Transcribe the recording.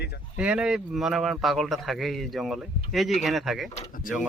এখানে এই মনে করেন পাগলটা থাকে এই জঙ্গলে, এই যে এখানে থাকে জঙ্গল।